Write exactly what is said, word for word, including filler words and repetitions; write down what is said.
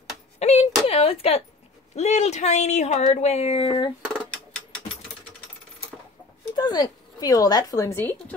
I mean, you know, it's got little tiny hardware. It doesn't feel that flimsy.